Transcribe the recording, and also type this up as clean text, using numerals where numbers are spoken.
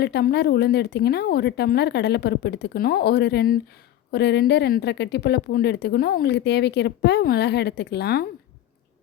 Tumbler உளுந்து எடுத்திங்கன்னா ஒரு டம்ளர் கடலைப்பருப்பு எடுத்துக்கணும். ஒரு 2 2.5 கட்டி போல் பூண்டு எடுத்துக்கணும். உங்களுக்கு தேவைக்கேற்ப மிளகாய் எடுத்துக்கலாம்.